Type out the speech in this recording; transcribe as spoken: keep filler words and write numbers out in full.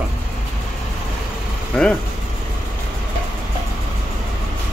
He?